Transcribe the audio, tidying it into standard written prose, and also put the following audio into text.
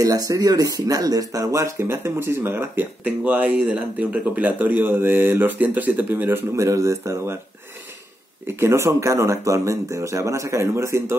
La serie original de Star Wars, que me hace muchísima gracia. Tengo ahí delante un recopilatorio de los 107 primeros números de Star Wars, que no son canon actualmente. O sea, van a sacar el número 108.